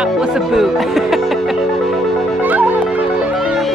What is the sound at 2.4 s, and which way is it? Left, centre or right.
Music, right.